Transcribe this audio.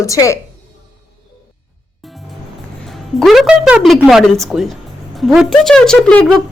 চলছে। Gurukul public model school, ভর্তি চলছে প্লে গ্রুপ।